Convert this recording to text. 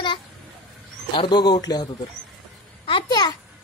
अरे दोघं उठले आता तर. आत्या.